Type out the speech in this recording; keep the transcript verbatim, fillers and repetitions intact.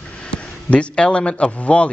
This element of volume.